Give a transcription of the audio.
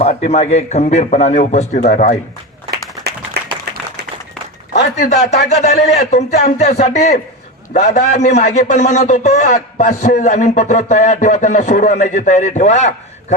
पाठीमागे खंबीरपणाने उपस्थित राहील. आज ती ताकद आलेली आहे तुमच्या आमच्यासाठी. दादा, मी मागे पण म्हणत होतो, 500 जामीनपत्र तयार ठेवा, त्यांना सोडून आणायची तयारी ठेवा.